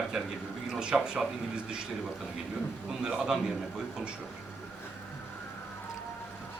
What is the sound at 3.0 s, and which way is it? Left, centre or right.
Speech, centre.